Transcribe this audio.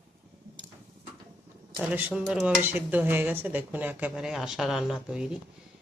তাহলে সুন্দরভাবে সিদ্ধ হয়ে গেছে। দেখুন একেবারে আশা রান্না তৈরি।